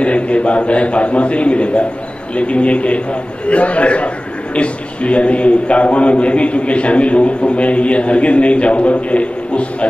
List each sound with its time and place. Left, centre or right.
0.0 s a man's voice: left